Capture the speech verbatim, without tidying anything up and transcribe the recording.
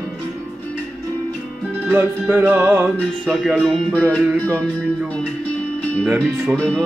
La esperanza que alumbra el camino de mi soledad.